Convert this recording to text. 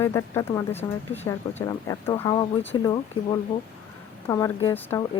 ওয়েদারটা তোমাদের সঙ্গে একটু শেয়ার করছিলাম। এত হাওয়া বইছিল কি বলবো। তো আমার গ্যাসটাও।